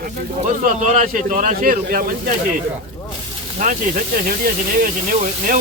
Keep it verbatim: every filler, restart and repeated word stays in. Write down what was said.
બસો ચોરાશી ચોરાશી રૂપિયા પંચ્યાસી છ્યાસી સત્યાસી અઠ્યાસી નેવ્યાસી નેવું નેવું.